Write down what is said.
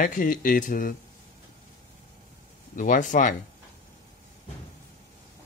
It the Wi-Fi.